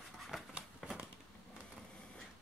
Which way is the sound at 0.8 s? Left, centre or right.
Centre.